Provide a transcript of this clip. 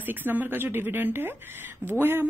6 number का जो dividend है वो है।